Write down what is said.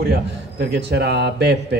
Perché c'era Beppe.